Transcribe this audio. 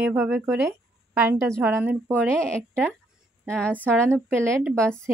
এভাবে করে পানিটা ঝরানোর পরে একটা ছড়ানো প্লেট বা।